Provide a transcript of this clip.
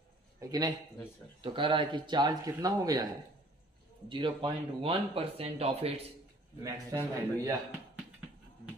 है कि नहीं? तो कह रहा है कि चार्ज कितना हो गया है, 0.1% of its maximum value. या।